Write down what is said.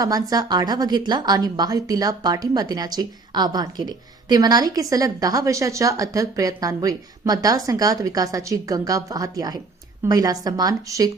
कामांचा आढावा घेतला आणि महायुतीला पाठिंबा देण्याचे आवाहन केले. ते म्हणाले की सलग 10 वर्षाच्या अथक प्रयत्नांमुळे मतदारसंघात विकासाची गंगा वाहती आहे. महिला सन्मान, शेतकरी.